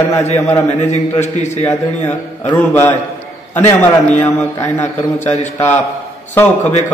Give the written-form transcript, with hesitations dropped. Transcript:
જે અમારા managing trustee Shri આદરણીય અરુણભાઈ અને અમારા નિયામક, અહીંના કર્મચારી સ્ટાફ સૌ ખભે.